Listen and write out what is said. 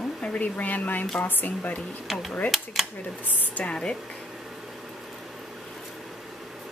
I already ran my embossing buddy over it to get rid of the static.